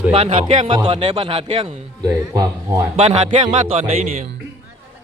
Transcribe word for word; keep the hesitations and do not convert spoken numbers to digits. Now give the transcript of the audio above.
บ้านหาดเพียงมาตอนไหนบ้านหาดเพียง ด้วยความห่อน บ้านหาดเพียงมาตอนไหนนี่?